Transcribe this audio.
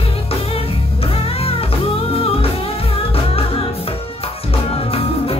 It can last forever. Say, are you